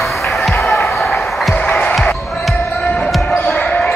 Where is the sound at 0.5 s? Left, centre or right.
Left.